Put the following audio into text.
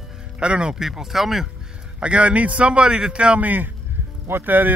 I don't know, people. Tell me. I need somebody to tell me what that is.